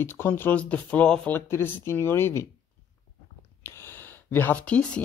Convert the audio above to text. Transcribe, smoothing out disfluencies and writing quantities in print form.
It controls the flow of electricity in your EV. We have TC.